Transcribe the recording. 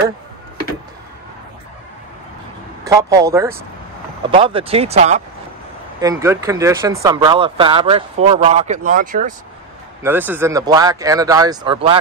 Cup holders. Above the T-top, in good condition, Sunbrella fabric, 4 rocket launchers. Now this is in the black anodized or black